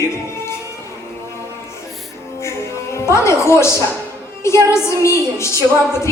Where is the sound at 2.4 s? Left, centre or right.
Left.